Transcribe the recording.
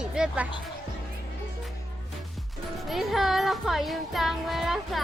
ด้วยปะ นี่เธอเราขอยืมตังค์เวลา